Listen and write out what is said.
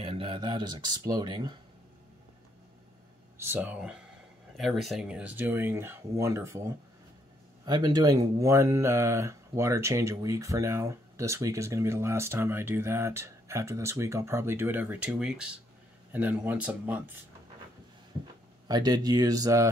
And that is exploding. So everything is doing wonderful. I've been doing one water change a week for now. This week is going to be the last time I do that. After this week, I'll probably do it every 2 weeks and then once a month. I did use